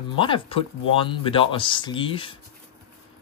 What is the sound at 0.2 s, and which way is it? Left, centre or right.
Speech, centre.